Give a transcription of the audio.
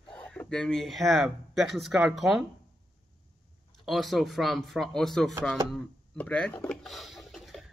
Then we have Battlescar Kong, also from Brad.